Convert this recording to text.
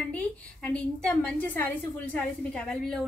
అండి. అండ్ ఇంత మంచి శారీస్, ఫుల్ శారీస్ మీకు అవైలబుల్లో.